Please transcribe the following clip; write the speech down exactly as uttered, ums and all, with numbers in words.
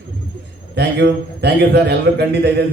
Thank you, thank you sir. ಎಲ್ಲರೂ ಖಂಡಿತ ಇದೆ.